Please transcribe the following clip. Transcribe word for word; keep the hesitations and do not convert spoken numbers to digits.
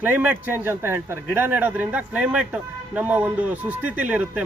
Climate change ಅಂತ ಹೇಳ್ತಾರೆ. ಗಿಡ ನೆಡೋದ್ರಿಂದ ಕ್ಲೈಮೇಟ್ ನಮ್ಮ ಒಂದು ಸುಸ್ಥಿತಿಲಿರುತ್ತೆ.